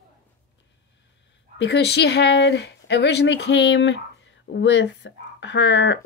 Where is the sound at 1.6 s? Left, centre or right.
Left.